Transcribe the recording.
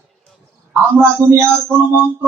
আমরা দুনিয়ার কোন মন্ত্র।